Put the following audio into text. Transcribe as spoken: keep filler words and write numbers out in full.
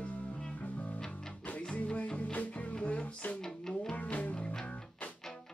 Lazy way you lick your lips in the morning.